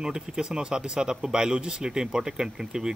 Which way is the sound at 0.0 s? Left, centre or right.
Right.